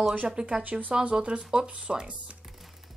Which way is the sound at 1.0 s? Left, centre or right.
Right.